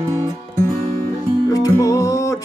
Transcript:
Just a boy.